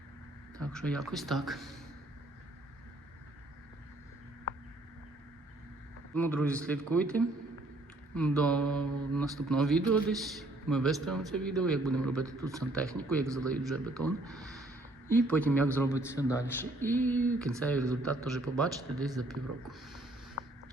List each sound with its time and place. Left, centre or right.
0.6 s speech: centre
6.1 s a man's voice: centre
20.4 s a sound: left